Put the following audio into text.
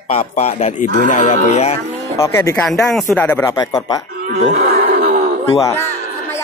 Papa dan ibunya ya Bu ya. Oke, di kandang sudah ada berapa ekor Pak, Ibu? Dua.